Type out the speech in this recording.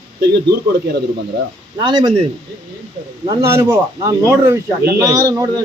Sir, ಈಗ ದೂರು ಕೊಡಕ್ಕೆ ಯಾರಾದರೂ ಬಂದ್ರ? ನಾನೇ ಬಂದಿದ್ದೀನಿ. ನನ್ನ ಅನುಭವ, ನಾನು ನೋಡಿರೋ ವಿಷಯ, ಕಣ್ಣಾರೆ ನೋಡಿರೋ.